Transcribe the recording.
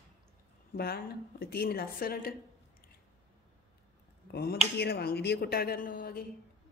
බලන්න ඔය තියෙන ලස්සනට කොහොමද කියලා වංගෙඩිය කොටා ගන්නවා වගේ.